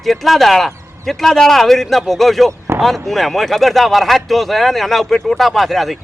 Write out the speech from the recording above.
કેટલા દાડા, કેટલા દાડા આવી રીતના ભોગવશો? અને કોણે એમાં ખબર છે, આ વરસાદ થયો છે અને એના ઉપર ટોટા પાથર્યા છે.